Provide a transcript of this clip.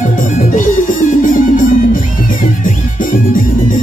(no speech)